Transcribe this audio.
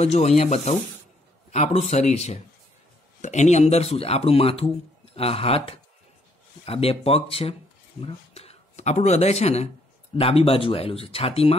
જો અહીંયા બતાવું, આપણું શરીર છે તો એની અંદર શું છે? આપણું માથું, આ હાથ, આ બે પગ છે, બરાબર. આપણું હૃદય છે ને ડાબી બાજુ આવેલું છે, છાતીમાં.